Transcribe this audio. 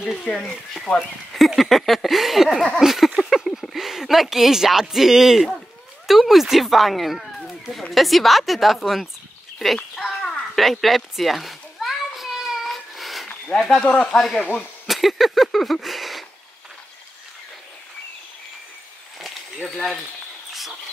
Bisschen Sport. Na geh, Schatzi. Du musst sie fangen. Ja, sie wartet auf uns. Vielleicht bleibt sie ja. Bleib da, du rothaariger Hund. Hier bleiben.